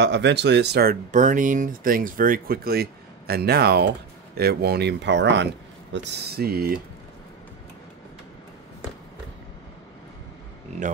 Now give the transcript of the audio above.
Eventually it started burning things very quickly, and now it won't even power on. Let's see. No.